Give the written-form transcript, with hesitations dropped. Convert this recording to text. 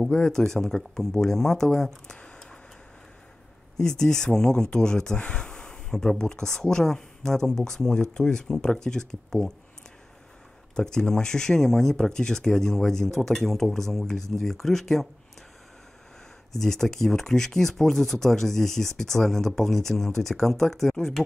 Другая, то есть она как бы более матовая. И здесь во многом тоже эта обработка схожа на этом бокс-моде. То есть, ну, практически по тактильным ощущениям они практически один в один. Вот таким вот образом выглядят две крышки. Здесь такие вот крючки используются. Также здесь есть специальные дополнительные вот эти контакты. То есть